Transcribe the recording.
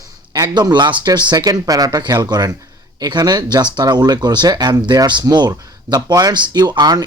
একদম লাস্টের সেকেন্ড প্যারাটা খেয়াল করেন, এখানে জাস্ট তারা উল্লেখ করেছে, and there's more, the points you earn.